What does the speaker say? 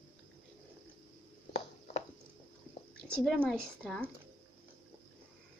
Теперь моя сестра.